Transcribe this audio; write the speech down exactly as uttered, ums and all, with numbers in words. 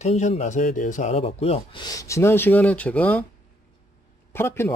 텐션 나사에 대해서 알아봤고요. 지난 시간에 제가 파라핀.